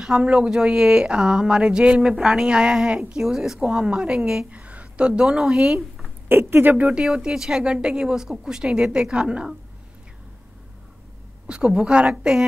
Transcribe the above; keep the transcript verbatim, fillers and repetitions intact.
हम लोग जो ये आ, हमारे जेल में प्राणी आया है कि उस, इसको हम मारेंगे, तो दोनों ही, एक की जब ड्यूटी होती है छः घंटे की, वो उसको कुछ नहीं देते खाना, उसको भूखा रखते हैं।